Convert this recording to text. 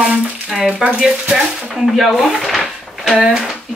Mam bagietkę taką białą. I